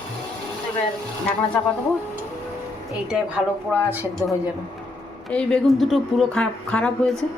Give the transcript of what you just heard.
এবার ঢাকনা চাপা দেবো, এইটাই ভালো পোড়া সেদ্ধ হয়ে যাবে। এই বেগুন দুটো পুরো খারাপ হয়েছে।